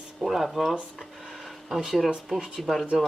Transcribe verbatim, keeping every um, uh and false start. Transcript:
Z ula wosk. On się rozpuści bardzo.